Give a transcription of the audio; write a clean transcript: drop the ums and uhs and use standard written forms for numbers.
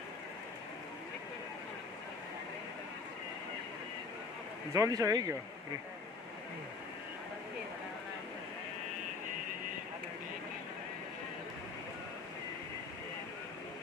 जलिसक्यो क्या पुरै।